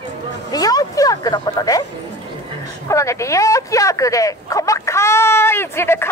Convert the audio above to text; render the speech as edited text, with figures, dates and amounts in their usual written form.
利用規約のことね。このね、利用規約で細かい字で書